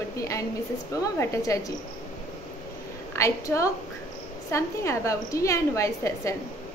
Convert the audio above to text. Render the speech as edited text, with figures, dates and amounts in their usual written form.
And Mrs. Proma Bhattacharjee. I talk something about D and Y session.